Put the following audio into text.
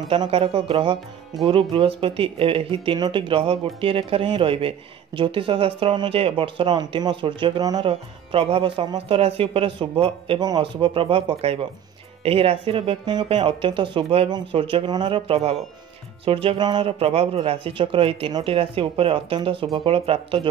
ସନ୍ତାନକାରକ ଗ୍ରହ ଗୁରୁ, ବୃହସ୍ପତି ଏହି ତିନୋଟି ଗ୍ରହ ଗୋଟିଏ ରେଖାରେ ହିଁ ରହିବେ। ଜ୍ୟୋତିଷ ଶାସ୍ତ୍ର ଅନୁଯାୟୀ ବର୍ଷର ଅନ୍ତିମ ସୂର୍ଯ୍ୟଗ୍ରହଣର ପ୍ରଭାବ ସମସ୍ତ ରାଶି ଉପରେ ଶୁଭ ଏବଂ ଅଶୁଭ ପ୍ରଭାବ ପକାଇବ। ଏହି ରାଶିର ବ୍ୟକ୍ତିଙ୍କ ପାଇଁ ଅତ୍ୟନ୍ତ ଶୁଭ ଏବଂ ସୂର୍ଯ୍ୟଗ୍ରହଣର ପ୍ରଭାବ। ସୂର୍ଯ୍ୟଗ୍ରହଣର ପ୍ରଭାବରୁ ରାଶିଚକ୍ର ଏହି ତିନୋଟି ରାଶି ଉପରେ ଅତ୍ୟନ୍ତ ଶୁଭଫଳ ପ୍ରାପ୍ତ।